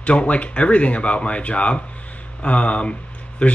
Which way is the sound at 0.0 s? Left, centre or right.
Left.